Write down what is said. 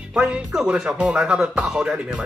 欢迎各国的小朋友来他的大豪宅里面玩。